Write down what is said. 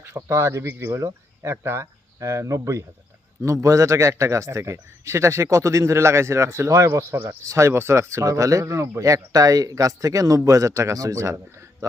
সপ্তাহ আগে বিক্রি হলো একটা 90,000 টাকা। 90,000 টাকা একটা গাছ থেকে। সেটা সে কতদিন ধরে লাগাইছিল রাখছিল? 6 বছর রাখছে। 6 বছর রাখছিল। তাহলে 6 বছরে 90,000। একটাই গাছ থেকে 90,000 টাকা চুই ঝাল। 90,000 টাকা। তো।